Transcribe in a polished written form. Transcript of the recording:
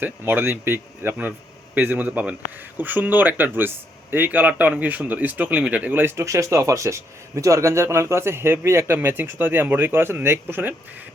Modelling pick আপনার পেজের মধ্যে পাবেন। খুব সুন্দর একটা ড্রেস, এই কালারটা অনেক বেশি সুন্দর। স্টক লিমিটেড, এগুলো স্টক শেষ তো অফার শেষ। নিচে অর্গানজার প্যানেল করা আছে, হেভি একটা ম্যাচিং সুতা দিয়ে এমব্রয়ডারি করা আছে। নেক পোর্শনে।